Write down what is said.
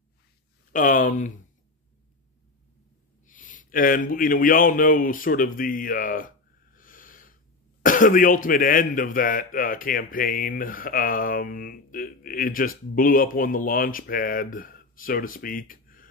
And, you know, we all know sort of the ultimate end of that campaign. It just blew up on the launch pad, so to speak.